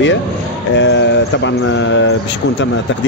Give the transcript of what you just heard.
طبعا باش يكون تم تقديم.